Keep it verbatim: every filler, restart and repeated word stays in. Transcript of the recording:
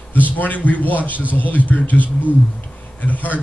This morning we watched as the Holy Spirit just moved and hearts.